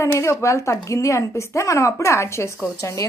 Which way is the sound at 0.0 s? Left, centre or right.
Left.